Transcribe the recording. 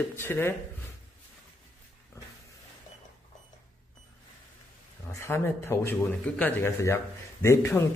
7에 4m 55는 끝까지 가서 약 4평이.